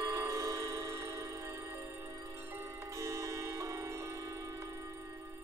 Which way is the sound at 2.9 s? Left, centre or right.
Right.